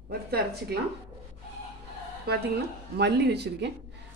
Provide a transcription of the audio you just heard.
வறுத்து அரைச்சிக்கலாம். பார்த்தீங்கன்னா மல்லி வச்சுருக்கேன்.